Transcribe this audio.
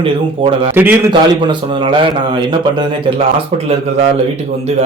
எதுவும் போடல. திடீர்னு காலி பண்ண சொன்னதுனால நான் என்ன பண்றதுனே தெரியல. ஹாஸ்பிட்டல் இருக்கிறதா இல்ல வீட்டுக்கு வந்து.